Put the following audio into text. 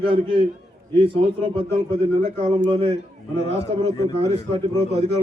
ఈ సంవత్సరం 14-10 నెలల కాలంలోనే మన రాష్ట్ర ప్రభుత్వం, కాంగ్రెస్ పార్టీ ప్రభుత్వం అధికారంలో.